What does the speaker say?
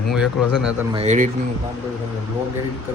હું એકલો છે ને અત્યારમાં એડિટિંગનું કામ કરું, તમને બ્લોગ એડિટ.